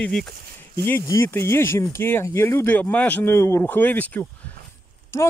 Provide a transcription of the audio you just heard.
Вік, є діти, є жінки, є люди обмеженою рухливістю. Ну,